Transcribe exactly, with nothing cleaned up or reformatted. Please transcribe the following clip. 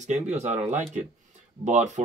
Game because I don't like it. But for